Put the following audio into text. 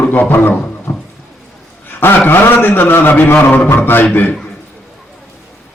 ಗೋಪಾಲ್ನವರು. ಆ ಕಾರಣದಿಂದ ನಾನು ಅಭಿಮಾನವನ್ನು ಪಡ್ತಾ ಇದ್ದೇನೆ.